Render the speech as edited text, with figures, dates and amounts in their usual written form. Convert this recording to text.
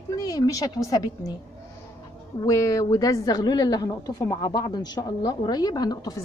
مشت وسابتني. وده الزغلول اللي هنقطفه مع بعض ان شاء الله قريب، هنقطف.